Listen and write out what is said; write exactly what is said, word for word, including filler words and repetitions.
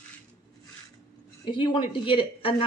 If you wanted to get it a